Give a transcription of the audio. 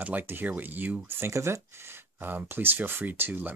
I'd like to hear what you think of it. Please feel free to let